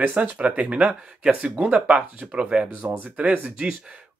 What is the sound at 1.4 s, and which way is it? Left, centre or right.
Speech, right.